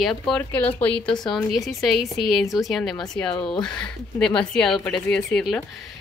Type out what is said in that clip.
Porque los pollitos son 16 y ensucian demasiado, demasiado, por así decirlo.